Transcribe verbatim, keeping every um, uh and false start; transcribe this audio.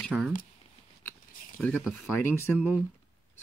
Charm. It's got the fighting symbol.